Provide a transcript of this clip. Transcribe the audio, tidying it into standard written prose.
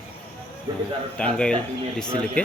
Tangail DC লেকে।